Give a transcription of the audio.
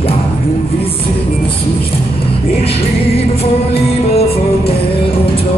Gegangen, wir singen es nicht. Ich schriebe von Liebe, von Geld und.